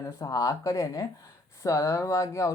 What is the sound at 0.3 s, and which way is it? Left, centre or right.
Speech, left.